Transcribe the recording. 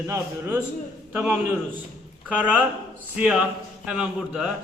Ne yapıyoruz? Tamamlıyoruz. Kara, siyah hemen burada.